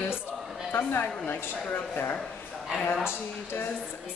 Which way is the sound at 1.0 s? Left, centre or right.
Left.